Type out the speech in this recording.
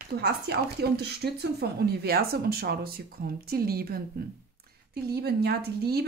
Du hast hier auch die Unterstützung vom Universum und schau, was hier kommt. Die Liebenden. Die Lieben, ja, die Liebe.